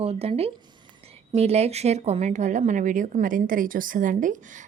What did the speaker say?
వద్దండి. మీ like, share, comment వల్ల మన వీడియోకి మరింత రీచ్ వస్తుందండి.